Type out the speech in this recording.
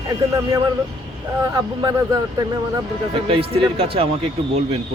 এখন আমি আমার আব্বু মারা যাওয়ার টাইমে আমার আব্বুর কাছে একটা স্ত্রীর কাছে আমাকে একটু বলবেন।